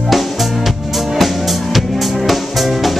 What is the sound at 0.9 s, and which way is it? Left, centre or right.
Music, centre.